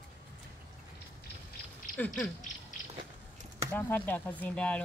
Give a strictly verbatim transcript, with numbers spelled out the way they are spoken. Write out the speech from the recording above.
Bampadde akazindaalo.